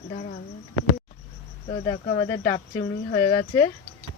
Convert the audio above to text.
দাঁড়া, তো দেখো আমাদের ডাব চিংড়ি হয়ে গেছে।